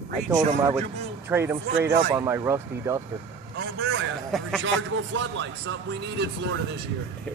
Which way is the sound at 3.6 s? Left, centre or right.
Right.